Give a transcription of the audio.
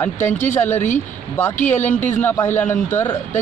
आणि त्यांची सॅलरी बाकी LNTजना पाहिल्यानंतर.